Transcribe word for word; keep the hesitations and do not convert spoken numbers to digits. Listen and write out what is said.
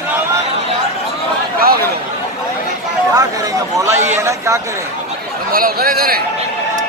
क्या करेंगे, मौला ही है ना, क्या करें? मौला उधर इधर है।